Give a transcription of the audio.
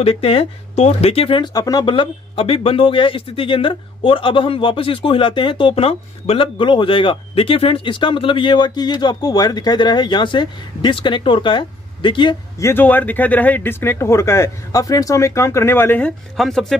देखते हैं तो देखिए फ्रेंड्स, अपना बल्ब अभी बंद हो गया है स्थिति के अंदर, और अब हम वापस इसको हिलाते हैं तो अपना बल्ब ग्लो हो जाएगा। देखिए फ्रेंड्स, इसका मतलब ये हुआ कि ये जो आपको वायर दिखाई दे रहा है यहाँ से डिस्कनेक्ट हो रखा है। देखिए ये जो वायर दिखाई दे रहा है डिस्कनेक्ट हो रखा है। अब फ्रेंड्स हम एक काम करने वाले हैं, हम सबसे